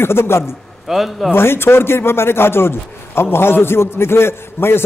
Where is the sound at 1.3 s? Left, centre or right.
Left.